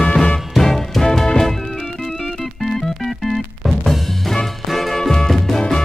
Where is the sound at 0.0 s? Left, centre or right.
Centre.